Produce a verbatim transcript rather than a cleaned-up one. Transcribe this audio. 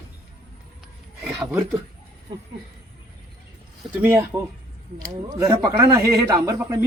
घाबरतो. तुम्ही या हो, जरा पकडा ना. हे हे डांबर पकडा. मी.